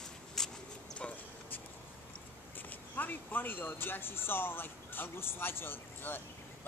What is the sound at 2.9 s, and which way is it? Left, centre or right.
Speech, left.